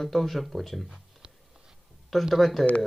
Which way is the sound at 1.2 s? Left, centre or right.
Right.